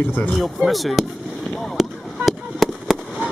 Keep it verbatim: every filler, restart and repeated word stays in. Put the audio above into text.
Niet op Messi.